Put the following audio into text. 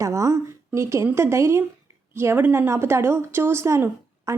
నీకెంత ధైర్యం? ఎవడు నన్ను ఆపుతాడో చూస్తాను.